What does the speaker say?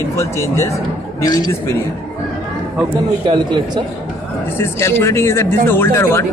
Rainfall changes during this period. How can we calculate, sir? This is calculating is that this is the older one.